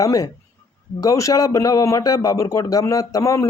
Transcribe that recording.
ગામે ગૌશાળા બનાવવા માટે બાબરકોટ ગામના તમામ.